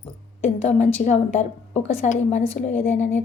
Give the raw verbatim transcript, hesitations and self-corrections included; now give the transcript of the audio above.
ఎంతో మంచిగా ఉంటారు. ఒకసారి మనసులో ఏదైనా.